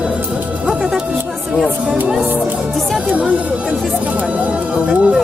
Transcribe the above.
Но когда пришла советская власть, 10-й номер конфисковали. Как бы.